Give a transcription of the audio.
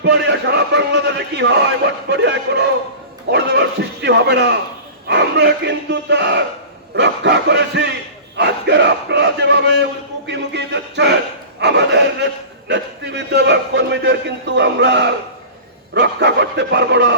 মঠবাড়িয়া সারা বাংলাদেশে কি হয়, মঠবাড়িয়ায় কোনো অরাজকতার সৃষ্টি হবে না। আমরা কিন্তু তার রক্ষা করেছি। আজকের আপনারা যেভাবে উকি মুখি দিচ্ছেন, আমাদের নেতৃবৃন্দ এবং কর্মীদের কিন্তু আমরা রক্ষা করতে পারবো না।